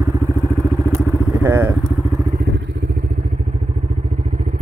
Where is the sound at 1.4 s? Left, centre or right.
Centre.